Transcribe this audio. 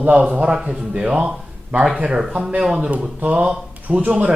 Allows 허락해준대요. 마케터 판매원으로부터 조종을.